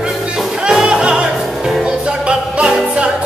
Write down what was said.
Möglichkeit und sag mal Mahlzeit.